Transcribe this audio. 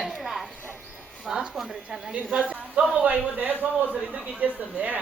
సోమవారం సోమవారం ఇద్దరికి ఇచ్చేస్తుంది.